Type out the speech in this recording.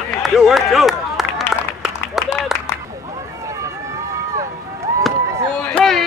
Joe, work, Joe. One dead.